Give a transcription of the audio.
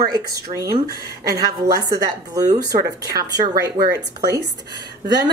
Extreme and have less of that blue sort of capture right where it's placed. Then